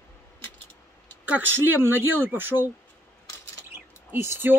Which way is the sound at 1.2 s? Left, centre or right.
Right.